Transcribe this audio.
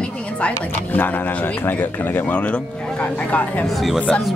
Anything inside? Like any? No. Can I get one of them? Yeah, I got him. See what that's.